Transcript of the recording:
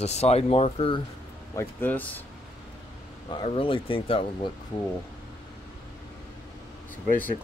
A Sidemarker like this, I really think that would look cool. So basically